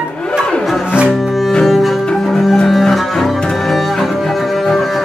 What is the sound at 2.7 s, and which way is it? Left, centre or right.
Double bass, centre.